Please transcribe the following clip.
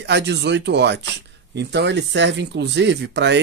a 18 watts. Então ele serve inclusive para